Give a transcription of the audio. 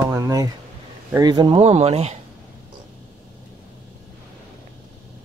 And they're even more money.